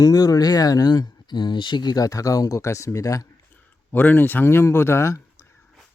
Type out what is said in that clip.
종묘를 해야 하는 시기가 다가온 것 같습니다. 올해는 작년보다